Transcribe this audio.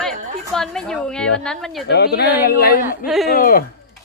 พี่ปอนไม่อยู่ไงวันนั้นมันอยู่ตรงนี้เลย อะไร งูน่ะ เออ